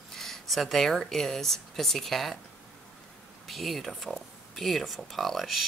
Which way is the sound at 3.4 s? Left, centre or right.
Centre.